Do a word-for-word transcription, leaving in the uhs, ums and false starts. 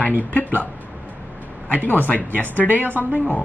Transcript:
Shiny Piplup. I think it was like yesterday or something, or